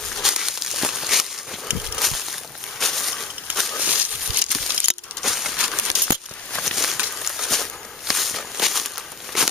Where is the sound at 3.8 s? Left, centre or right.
Right.